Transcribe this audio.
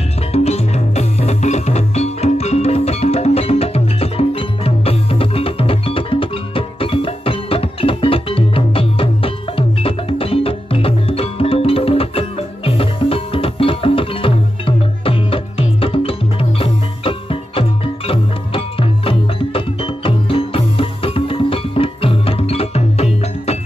(no speech)